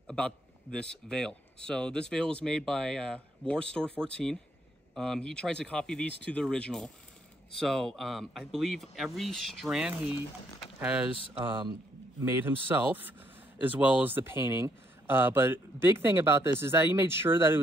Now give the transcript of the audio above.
About this veil. So this veil was made by Warstar 14. He tries to copy these to the original. So I believe every strand he has made himself, as well as the painting. But big thing about this is that he made sure that it